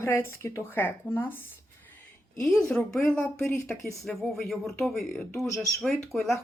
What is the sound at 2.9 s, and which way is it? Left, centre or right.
Speech, centre.